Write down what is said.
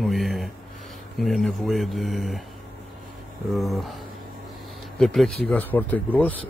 Nu e nevoie de plexiglas foarte gros.